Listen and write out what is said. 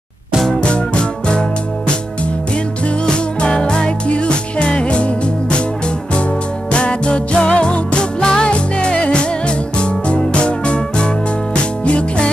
Into my life you came like a jolt of lightning. You came.